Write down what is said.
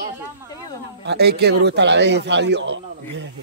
Ey, qué bruta la vez y salió.